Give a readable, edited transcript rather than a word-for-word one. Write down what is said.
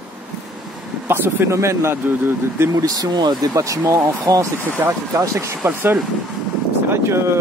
Par ce phénomène-là de démolition des bâtiments en France, etc., etc. Je sais que je suis pas le seul. C'est vrai que